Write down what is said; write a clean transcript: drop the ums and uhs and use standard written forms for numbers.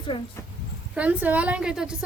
Friends శివాలయంకి అయితే వచ్చేసాం.